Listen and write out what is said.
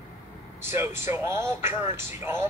So all currency, all